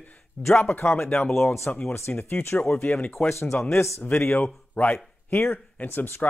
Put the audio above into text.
Drop a comment down below on something you want to see in the future, or if you have any questions on this video right here, and subscribe.